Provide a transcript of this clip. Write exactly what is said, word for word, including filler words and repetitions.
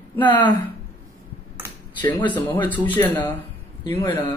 那钱为什么会出现呢？因为呢，